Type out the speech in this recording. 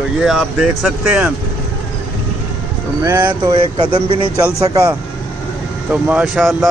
तो ये आप देख सकते हैं। तो मैं तो एक कदम भी नहीं चल सका। तो माशाअल्लाह।